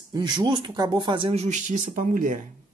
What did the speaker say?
Injusto acabou fazendo justiça para a mulher.